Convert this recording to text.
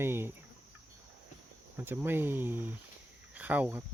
ไม่เข้าครับ